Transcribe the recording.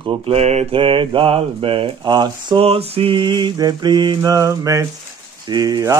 Cuplete d'albe a sosit de plină meț și.